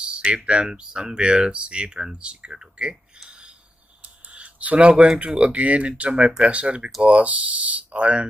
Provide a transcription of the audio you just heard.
Save them somewhere safe and secret. Okay, so now going to again enter my password because I am